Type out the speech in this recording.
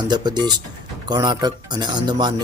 આંધ્રપ્રદેશ, કર્ણાટક અને અંદમાન.